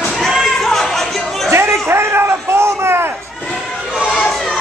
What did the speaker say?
Dedicated on a ball match!